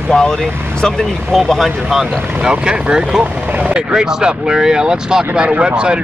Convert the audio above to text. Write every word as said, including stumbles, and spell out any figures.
Quality, something you can pull behind your Honda. Okay, very cool. Okay, great stuff, Larry. Uh, let's talk about a website.